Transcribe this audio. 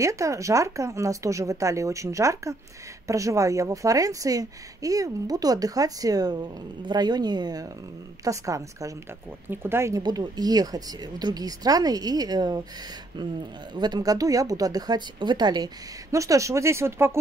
Лето, жарко, у нас тоже в Италии очень жарко. Проживаю я во Флоренции и буду отдыхать в районе Тосканы, скажем так. Вот. Никуда я не буду ехать в другие страны, и в этом году я буду отдыхать в Италии. Ну что ж, вот здесь вот.